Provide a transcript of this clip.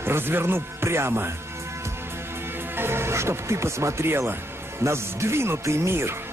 Разверну прямо, чтоб ты посмотрела на сдвинутый мир.